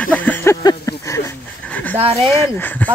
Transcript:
Darrell.